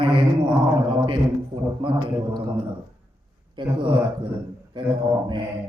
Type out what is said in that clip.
เห็นหมู่เฮาว่าเป็นพุทธมาแต่โดยกำเนิด แต่เกิดขึ้นแต่ท้องแม่